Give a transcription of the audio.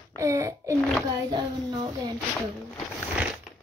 No guys, I will not get into trouble.